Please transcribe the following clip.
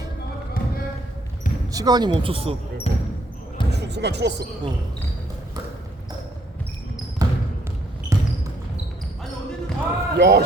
시간이 멈췄어. 순간 추웠어. 어. 야.